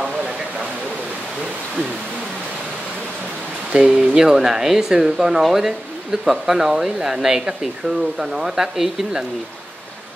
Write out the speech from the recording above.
Với lại các đoạn ngữ. Thì như hồi nãy sư có nói đấy, Đức Phật có nói là này các tỳ khưu, ta nói tác ý chính là nghiệp.